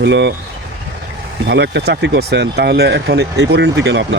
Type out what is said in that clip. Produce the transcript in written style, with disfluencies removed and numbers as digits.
হলো ভালো একটা চাকরি করছেন, তাহলে এখন এই পরিণতি কেন আপনার?